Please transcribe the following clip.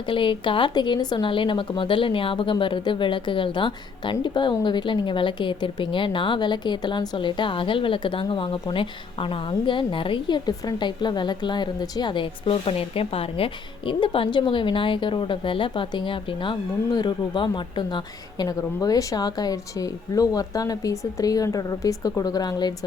மக்களே, கார்த்திகைன்னு சொன்னாலே நமக்கு முதல்ல ஞாபகம் வர்றது விளக்குகள் தான். கண்டிப்பாக உங்கள் வீட்டில் நீங்கள் விளக்கு ஏற்றிருப்பீங்க. நான் விளக்கு ஏற்றலான்னு சொல்லிட்டு அகல் விளக்கு தாங்க வாங்க போனேன். ஆனால் அங்கே நிறைய டிஃப்ரெண்ட் டைப்பில் விளக்குலாம் இருந்துச்சு. அதை எக்ஸ்ப்ளோர் பண்ணியிருக்கேன் பாருங்கள். இந்த பஞ்சமுக விநாயகரோட விலை பார்த்தீங்க அப்படின்னா 300 ரூபா மட்டும்தான். எனக்கு ரொம்பவே ஷாக் ஆயிடுச்சு, இவ்வளோ ஒர்த்தான பீஸு 300 ருபீஸ்க்கு கொடுக்குறாங்களேன்னு சொல்லி.